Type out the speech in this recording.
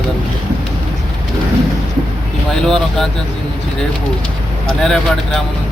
ఈ మైలవరం కాన్స్టిట్యున్సీ నుంచి రేపు అన్నేరాపేట గ్రామం నుంచి.